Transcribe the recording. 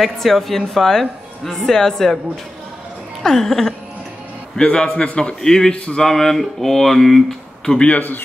Schmeckt's hier auf jeden Fall. Sehr, sehr gut. Wir saßen jetzt noch ewig zusammen und Tobias ist